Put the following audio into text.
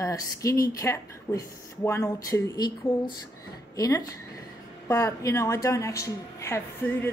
Skinny cap with one or two equals in it. But, you know, I don't actually have food.